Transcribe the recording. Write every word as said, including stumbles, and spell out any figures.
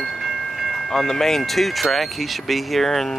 On the main two track. He should be here in